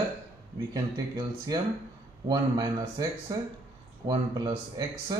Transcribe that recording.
We can take LCM 1 minus x, 1 plus x.